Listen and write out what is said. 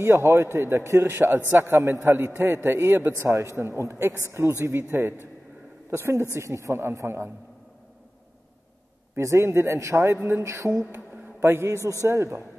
Wir heute in der Kirche als Sakramentalität der Ehe bezeichnen und Exklusivität, das findet sich nicht von Anfang an. Wir sehen den entscheidenden Schub bei Jesus selber.